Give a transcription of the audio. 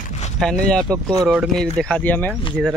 Finally आप लोग को रोड में भी दिखा दिया मैं, जिधर।